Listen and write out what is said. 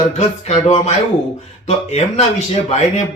સરઘસ કાઢવામાં આવ્યું, તો એમના વિશે ભાઈને.